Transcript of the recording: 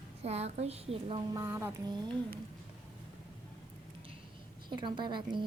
แล้วก็ขีดลงมาแบบนี้ ขีดลงไปแบบนี้